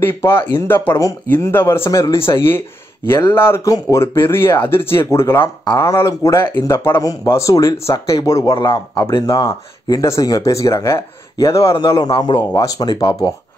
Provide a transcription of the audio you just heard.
கண்டிப்பாக இந்த படமும் இந்த வருஷமே ரிலீஸ் ஆகி எல்லாருக்கும் ஒரு பெரிய அதிர்ச்சியை கொடுக்கலாம். ஆனாலும் கூட இந்த படமும் வசூலில் சக்கை போடு ஓடலாம் அப்படின்னு தான் இண்டஸ்ட்ரிங்க பேசிக்கிறாங்க. எதுவாக இருந்தாலும் நாமளும் வாட்ச் பண்ணி பார்ப்போம்.